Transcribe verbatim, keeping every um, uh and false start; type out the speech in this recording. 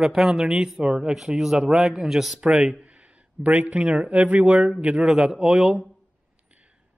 Put a pan underneath, or actually use that rag and just spray brake cleaner everywhere. Get rid of that oil.